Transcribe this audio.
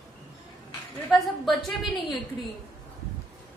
मेरे पास अब बचे भी नहीं है क्रीम।